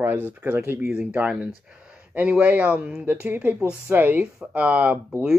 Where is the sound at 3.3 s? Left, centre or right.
Right.